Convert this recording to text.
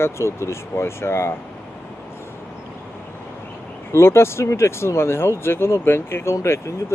34 পয়সা। Lotus remit exchange money house, যে কোনো ব্যাংক অ্যাকাউন্টে 1 রিঙ্গিত।